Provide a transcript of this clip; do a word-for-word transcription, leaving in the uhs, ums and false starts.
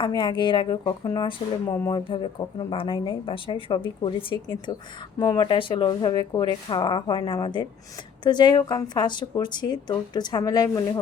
আমি আগে এর আগে কখনো আসলে মোমো এভাবে কখনো বানাই নাই, বাসায় সবই করেছি কিন্তু মোমোটা আসলে ওইভাবে করে খাওয়া হয় না আমাদের। তো যাই হোক, আমি ফার্স্ট করছি, তো একটু ঝামেলায় মনে।